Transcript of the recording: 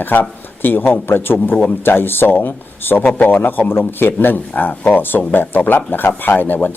นะครับที่ห้องประชุมรวมใจ 2 สพปนครพนมเขต1ก็ส่งแบบตอบรับนะครับภายในวัน